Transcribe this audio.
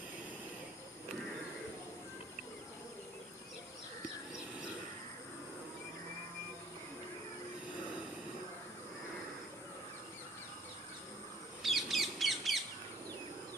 (no speech)